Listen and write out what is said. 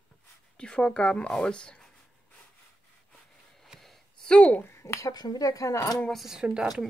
die Vorgaben aus. So, ich habe schon wieder keine Ahnung, was es für ein Datum